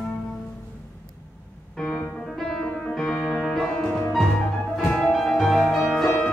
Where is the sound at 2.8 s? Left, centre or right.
Centre.